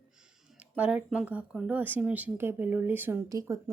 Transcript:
ಮರಾಠ ಮೊಗ್ಗು ಹಾಕ್ಕೊಂಡು ಹಸಿಮೆಣ್ಸಿನ್ಕಾಯಿ, ಬೆಳ್ಳುಳ್ಳಿ, ಶುಂಠಿ, ಕೊತ್ತಂಬರಿ.